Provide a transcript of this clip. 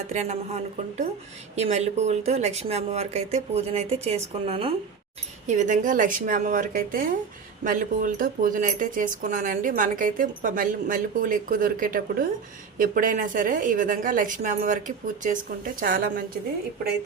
మాత్రే నమః అనుకుంటూ ఈ మల్లె పువ్వులతో లక్ష్మీ అమ్మవారికి అయితే పూజనైతే చేసుకున్నాను. ఈ విధంగా లక్ష్మీ అమ్మవారికి అయితే మల్లె పువ్వులతో పూజనైతే చేసుకున్నానండి. మనకైతే మల్లె పువ్వులు ఎక్కువ దొరికేటప్పుడు ఎప్పుడైనా సరే ఈ విధంగా లక్ష్మీ అమ్మవారికి పూజ చేసుకుంటే చాలా మంచిది. ఇప్పుడైతే.